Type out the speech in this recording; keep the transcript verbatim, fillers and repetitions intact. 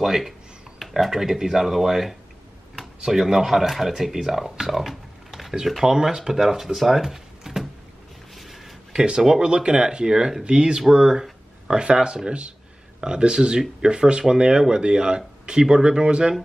Like after I get these out of the way, so you'll know how to how to take these out. So here's your palm rest, put that off to the side. Okay, so what we're looking at here, these were our fasteners. Uh, this is your first one there where the uh, keyboard ribbon was in.